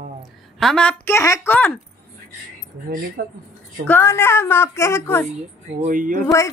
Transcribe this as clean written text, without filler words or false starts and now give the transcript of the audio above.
हम आपके हैं कौन? तुम्हें नहीं पता। कौन है हम आपके हैं कौन? वही। वही।